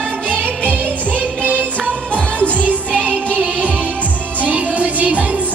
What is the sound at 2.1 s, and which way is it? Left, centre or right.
Music, left.